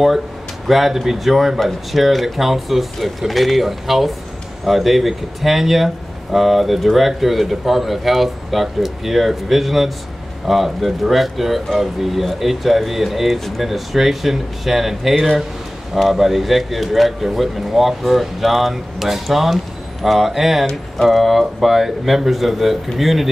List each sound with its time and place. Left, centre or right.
0.7 s speech: centre